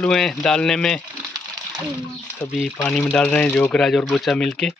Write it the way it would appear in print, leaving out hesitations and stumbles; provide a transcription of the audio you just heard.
हैं डालने में, अभी पानी में डाल रहे हैं जोगराज और बोचा मिलके।